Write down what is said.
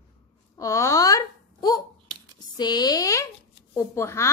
और उ से उपहार।